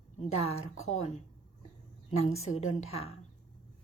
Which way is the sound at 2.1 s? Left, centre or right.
Left.